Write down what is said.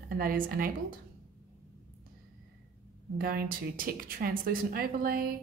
And that is enabled. I'm going to tick translucent overlay.